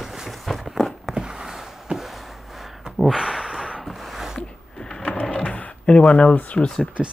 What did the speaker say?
Oof. If anyone else received this.